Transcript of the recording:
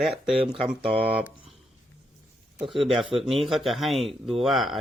และเติมคำตอบ ก็คือแบบฝึกนี้เขาจะให้ดูว่า